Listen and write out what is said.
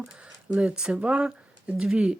лицева, 2.